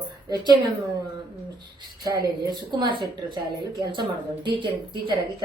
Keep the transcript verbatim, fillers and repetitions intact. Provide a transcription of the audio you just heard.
H M M ಶಾಲೆಯಲ್ಲಿ, ಸುಕುಮಾರ್ ಶೆಟ್ಟರ್ ಶಾಲೆಯಲ್ಲಿ ಕೆಲಸ ಮಾಡೋದು, ಟೀಚರ್ ಟೀಚರ್ ಆಗಿ.